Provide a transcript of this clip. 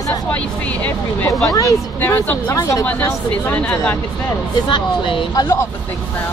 That's why you see it everywhere. But they're adopting someone else's and then act like it's theirs. Exactly. A lot of the things now.